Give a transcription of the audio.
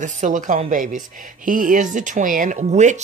The silicone babies. He is the twin, which